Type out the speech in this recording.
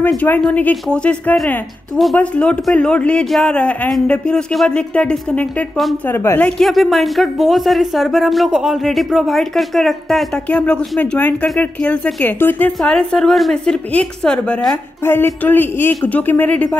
में ज्वाइन होने की कोशिश कर रहे हैं तो वो बस लोड पे लोड लिए जा रहा है एंड फिर उसके बाद लिखता है disconnected from server. Like यहाँ पे माइनक्राफ्ट बहुत सारे सर्वर हम लोग को ऑलरेडी प्रोवाइड कर कर रखता है ताकि हम लोग उसमें ज्वाइन कर कर खेल सके। तो इतने सारे सर्वर में सिर्फ एक सर्वर है भाई, लिटरली एक, जो कि मेरे